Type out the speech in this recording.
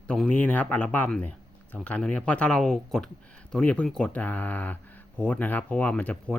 ตรงนี้นะครับอัลบั้มเนี่ยสำคัญตรงนี้เพราะถ้าเรากดตรงนี้อย่าเพิ่งกด โพสต์นะครับ เพราะว่ามันจะโพสต์